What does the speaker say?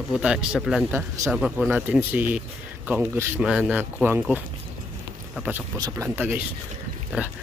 Po tayo sa planta. Kasama po natin si Congressman Cojuangco. Papasok po sa planta, guys. Tara.